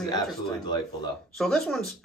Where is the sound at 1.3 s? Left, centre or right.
Centre.